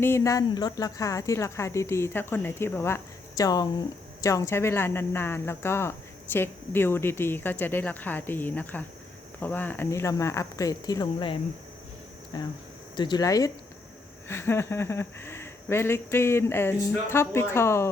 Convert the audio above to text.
นี่นั่นลดราคาที่ราคาดีๆ ถ้าคนไหนที่แบบว่าจองใช้เวลานานๆ แล้วก็เช็คดีลดีๆ ก็จะได้ราคาดีนะคะ เพราะว่าอันนี้เรามาอัปเกรดที่โรงแรม Do you like it? Very green and It's not tropical.